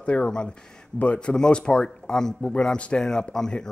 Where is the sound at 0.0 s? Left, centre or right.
Left.